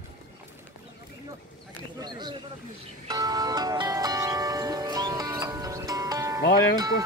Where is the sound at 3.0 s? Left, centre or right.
Centre.